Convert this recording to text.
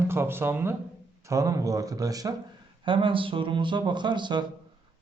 Kapsamlı tanım bu arkadaşlar. Hemen sorumuza bakarsak.